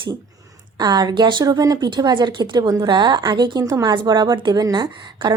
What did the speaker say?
আর গ্যাসের ওভেনে পিঠে ভাজার ক্ষেত্রে বন্ধুরা আগে কিন্তু মাছ বরাবর দেবেন না, কারণ।